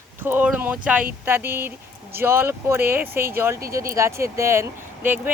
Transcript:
থোড়, মোচা ইত্যাদির জল করে সেই জলটি যদি গাছে দেন, দেখবেন।